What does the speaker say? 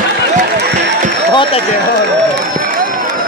बहुत अच्छे।